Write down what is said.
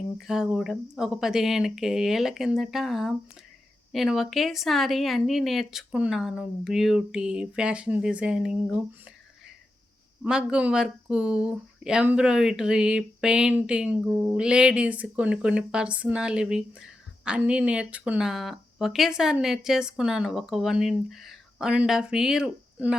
ఇంకా కూడా ఒక 15 ఏళ్ళ కిందట నేను ఒకేసారి అన్నీ నేర్చుకున్నాను. Beauty, fashion designing, మగ్గం work, embroidery, painting, ladies కొన్ని కొన్ని పర్సనల్ ఇవి అన్నీ నేర్చుకున్నా. ఒకేసారి నేర్చేసుకున్నాను. ఒక 1.5 year.